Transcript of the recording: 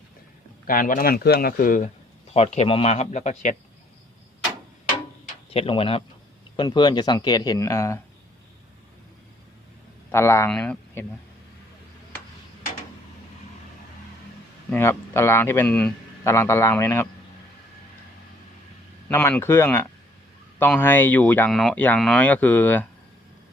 การวัดน้ำมันเครื่องก็คือถอดเข็มออกมาครับ แล้วก็เช็ดลงไปนะครับ เพื่อนๆจะสังเกตเห็น ตารางนะครับ เห็นไหม นี่ครับ ตารางที่เป็นตารางแบบนี้นะครับ น้ำมันเครื่องอ่ะ ต้องให้อยู่อย่างน้อยก็คือ